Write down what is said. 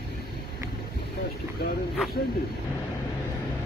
Cashed it down and descended.